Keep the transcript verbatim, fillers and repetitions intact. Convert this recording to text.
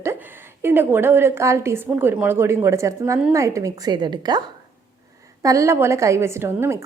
ഇതിന്റെ കൂടെ ഒരു കാൽ ടീസ്പൂൺ കുരുമുളക് പൊടിയും കൂടെ ചേർത്ത് നന്നായിട്ട് മിക്സ് ചെയ്തെടുക്കുക. നല്ലപോലെ കൈ വെച്ചിട്ടൊന്ന് മിക്സ്.